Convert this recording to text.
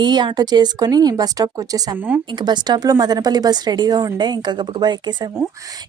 ఈ ఆటో చేసుకుని బస్ స్టాప్కి వచ్చేసాము. ఇంకా బస్ స్టాప్లో మదనపల్లి బస్ రెడీగా ఉండే, ఇంకా గబగబా ఎక్కేసాము.